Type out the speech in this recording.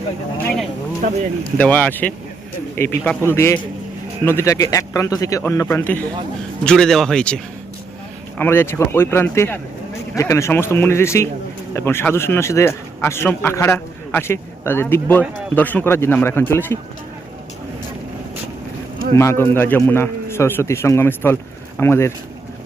দেওয়া আছে। এই পিপা পুল দিয়ে নদীটাকে এক প্রান্ত থেকে অন্য প্রান্তে জুড়ে দেওয়া হয়েছে। আমরা যাচ্ছি এখন ওই প্রান্তে, যেখানে সমস্ত মুনি ঋষি এবং সাধু সন্ন্যাসীদের আশ্রম আখাড়া আছে। তাদের দিব্য দর্শন করার জন্য আমরা এখন চলেছি। মা গঙ্গা, যমুনা, সরস্বতী সঙ্গমস্থল আমাদের।